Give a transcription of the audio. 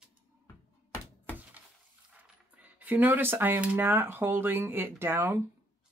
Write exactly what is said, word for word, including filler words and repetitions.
If you notice, I am not holding it down.